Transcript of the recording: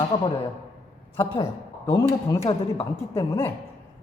막아버려요. 잡혀요. 너무나 병사들이 많기 때문에.